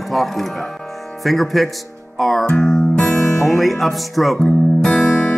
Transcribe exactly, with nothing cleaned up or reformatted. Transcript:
Talking about. Finger picks are only upstroking.